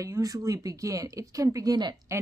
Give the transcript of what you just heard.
Usually begin. It can begin at